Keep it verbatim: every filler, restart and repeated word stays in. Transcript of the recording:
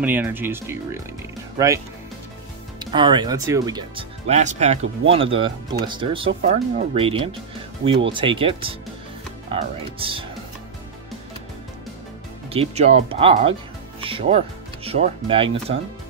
Many energies do you really need, right? All right, let's see what we get. Last pack of one of the blisters. So far, you know, Radiant. We will take it. All right. Gapejaw Bog. Sure, sure. Magneton.